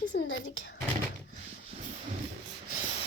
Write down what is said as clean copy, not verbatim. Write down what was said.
Bizim dedik.